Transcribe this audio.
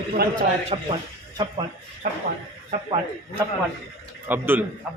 55, 56, 56, 56, 56, 56. Abdul.